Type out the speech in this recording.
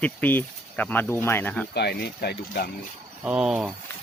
10 ปีกลับมาดูใหม่นะฮะ ดูไก่นี่ไก่ดุกดำนี่ อ๋อ